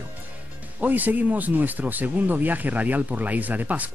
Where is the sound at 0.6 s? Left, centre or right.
Right.